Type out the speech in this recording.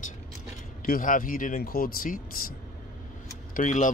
Do have heated and cooled seats. 3 level.